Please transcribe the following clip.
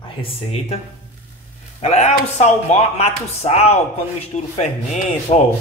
A receita. Ela é o sal, mata o sal quando mistura o fermento. Ó,